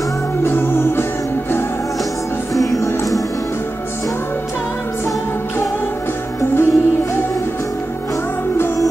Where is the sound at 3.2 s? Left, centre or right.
Left.